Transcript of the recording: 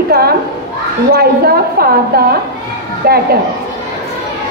Become wiser for the better.